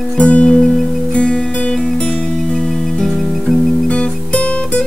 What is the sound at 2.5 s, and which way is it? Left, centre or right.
Music, centre.